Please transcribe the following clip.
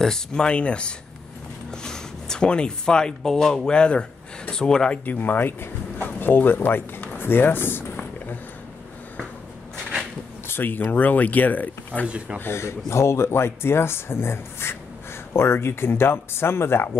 This minus 25 below weather. So what I do, Mike, hold it like this. Yeah. So you can really get it. I was just gonna hold it with. Hold it like this, and then, or you can dump some of that.